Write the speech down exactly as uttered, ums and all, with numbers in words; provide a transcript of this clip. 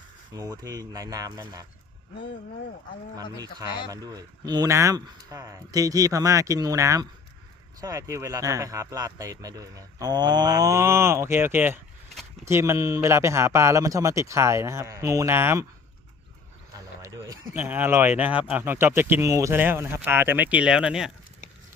งูที่ในน้ำนั่นนะ งูงูเอางู มันมีคายมันด้วย งูน้ ใช่ ำที่ที่พม่ากินงูน้ ใช่ที่เวลาเขา อ่า ไปหาปลาเตดมาด้วยไง ำอ๋อ มันมันดี โอเคโอเค ที่มันเวลาไปหาปลาแล้วมันชอบมาติดข่ายนะครับ ใช่ งูน้ำ อร่อยด้วย อ่าอร่อยนะครับอ่ะน้องจอบจะกินงูซะแล้วนะครับปลาจะไม่กินแล้วนะเนี่ย